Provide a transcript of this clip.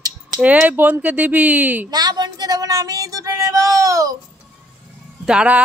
এই বোনকে দিবি? না, বোনকে দেবো না, আমি দুটো নেবো। দাঁড়া।